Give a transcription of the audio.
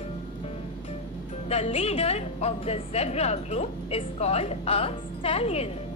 The leader of the zebra group is called a stallion.